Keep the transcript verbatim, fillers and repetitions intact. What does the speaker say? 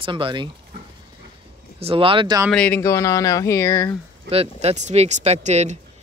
Somebody. There's a lot of dominating going on out here, but that's to be expected.